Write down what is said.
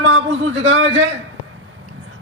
મહાપુરુષો જગાવે છે.